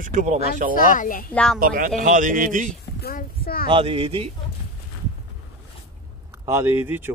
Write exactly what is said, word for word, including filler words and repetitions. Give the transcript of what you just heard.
كبره ما شاء الله. لا. طبعا هذه ايدي، هذه ايدي، هذه ايدي. شوف.